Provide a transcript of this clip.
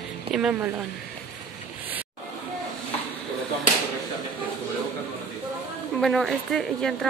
Y mamalón. Bueno, este ya entra.